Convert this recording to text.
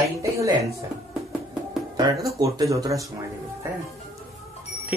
লাইনটাই হলো অ্যান্সার। তার এটা তো করতে যতটা সময় দেবে, তাই না?